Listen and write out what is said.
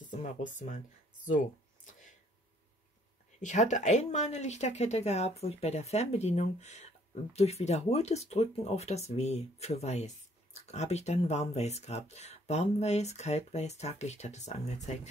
Das ist immer Russmann. So. Ich hatte einmal eine Lichterkette gehabt, wo ich bei der Fernbedienung durch wiederholtes Drücken auf das W für weiß, habe ich dann Warmweiß gehabt. Warmweiß, Kaltweiß, Taglicht hat es angezeigt.